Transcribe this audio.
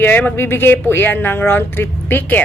Magbibigay po yan ng round trip ticket.